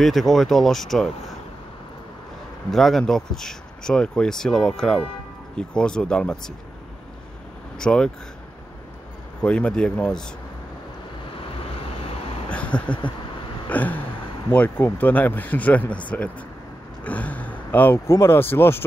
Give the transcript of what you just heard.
Vidite koliko je to loš čovjek. Dragan Dopuć, čovjek koji je silovao kravu i kozu u Dalmaciji. Čovjek koji ima dijagnozu. Moj kum, to je najbolji čovjek na svetu. A u Kumarova si loš čovjek.